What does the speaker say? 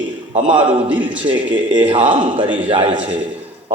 અમારું દિલ છે કે એહામ કરી જાય છે.